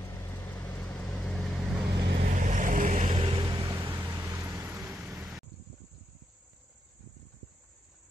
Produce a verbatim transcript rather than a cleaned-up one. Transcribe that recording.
(no speech)